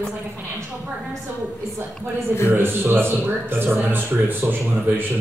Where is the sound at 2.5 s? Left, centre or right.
Right.